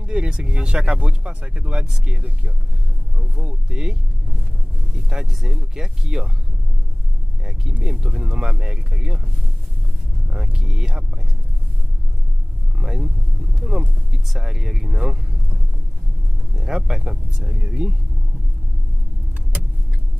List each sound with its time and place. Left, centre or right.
0.0 s speech: right
3.7 s speech: centre
7.8 s speech: centre
10.3 s speech: centre
12.7 s speech: centre
16.5 s speech: centre
17.6 s speech: right